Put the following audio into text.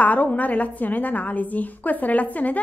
Una relazione d'analisi. Questa relazione